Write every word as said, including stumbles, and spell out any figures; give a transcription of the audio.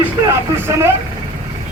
Abdul Samad.